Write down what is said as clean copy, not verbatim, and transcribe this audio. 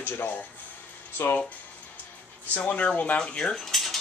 At all. So, cylinder will mount here.